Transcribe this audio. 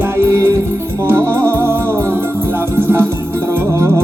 หมอลำช่างตร